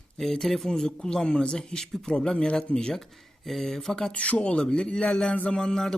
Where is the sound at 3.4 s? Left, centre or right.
Centre.